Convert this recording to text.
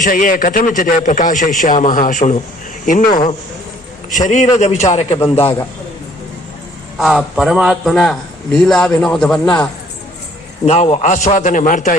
ವಿಷಯೇ ಕಥಮಿಚತೆ ಪ್ರಕಾಶಯಿಷ್ಯಾಮಃ ಶೃಣು. ಇನ್ನು ಶರೀರದ ವಿಚಾರಕ್ಕೆ ಬಂದಾಗ ಆ ಪರಮಾತ್ಮನ ಲೀಲಾ ವಿನೋದವನ್ನು ನಾವು ಆಸ್ವಾದನೆ ಮಾಡ್ತಾ.